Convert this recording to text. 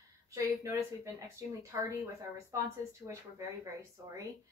I'm sure you've noticed we've been extremely tardy with our responses, to which we're very, very sorry.